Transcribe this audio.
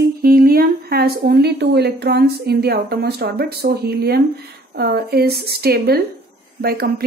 Helium has only 2 electrons in the outermost orbit, so helium is stable by